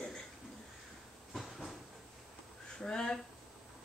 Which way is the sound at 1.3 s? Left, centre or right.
Centre.